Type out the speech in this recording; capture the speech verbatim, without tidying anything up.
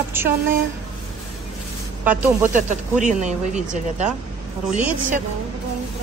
Копченые. Потом вот этот куриный вы видели, да? Рулетик.